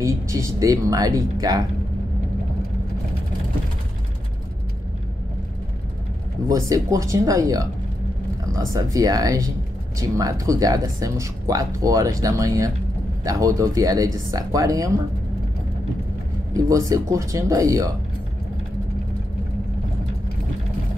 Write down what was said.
Limites de Maricá. Você curtindo aí, ó, a nossa viagem de madrugada. Saímos 4 horas da manhã da rodoviária de Saquarema. E você curtindo aí, ó.